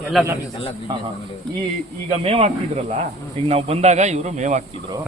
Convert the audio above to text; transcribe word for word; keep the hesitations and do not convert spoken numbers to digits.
ಹಾ, ಹಾ. ಈ ಈಗ ಮೇವ್ ಹಾಕ್ತಿದ್ರಲ್ಲ, ಈಗ ನಾವು ಬಂದಾಗ ಇವರು ಮೇವ್ ಹಾಕ್ತಿದ್ರು.